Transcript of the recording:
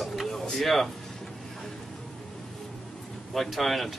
Something else. Yeah. Like tying a